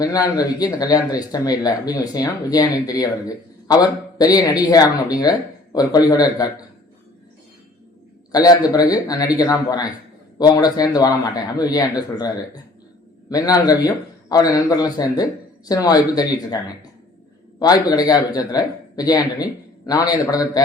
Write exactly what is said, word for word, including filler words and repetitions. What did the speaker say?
மிருணாள் ரவிக்கு இந்த கல்யாணத்தில் இஷ்டமே இல்லை அப்படிங்கிற விஷயம் விஜய் ஆண்டனி தெரிய வருது. அவர் பெரிய நடிகை ஆகணும் அப்படிங்கிற ஒரு கொள்கையோடு இருக்கார். கல்யாணத்துக்கு பிறகு நான் நடிக்க தான் போகிறேன், உன் கூட சேர்ந்து வாழ மாட்டேன் அப்படின்னு விஜய் ஆண்டனி சொல்கிறாரு. மிருணாள் ரவியும் அவருடைய நண்பர்களும் சேர்ந்து சினிமா வாய்ப்பு தேடிட்டு இருக்காங்க. வாய்ப்பு கிடைக்காத பட்சத்தில் விஜய் ஆண்டனி நானே இந்த படத்தை.